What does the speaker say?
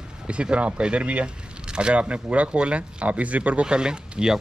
इसी तरह आपका इधर भी है। अगर आपने पूरा खोलना है आप इस जिपर को कर लें, ये।